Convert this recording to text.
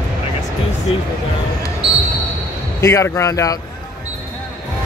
I guess He's diesel down. He got a ground out.